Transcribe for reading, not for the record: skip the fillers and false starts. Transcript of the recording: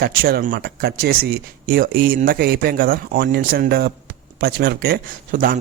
Cut చేయాలన్నమాట. Cut చేసి ఈ ఇందాక అయిపోయాం కదా ఆనియన్స్ అండ్ పచ్చిమిరపకాయ, సో దాంట్లో.